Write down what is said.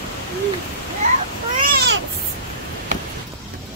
No plants.